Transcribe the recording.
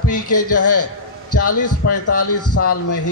P के जो है 40-45 साल में ही।